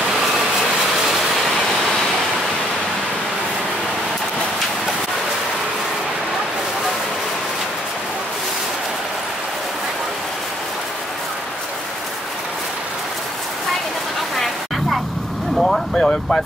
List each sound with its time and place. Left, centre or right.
15.5 s vehicle: centre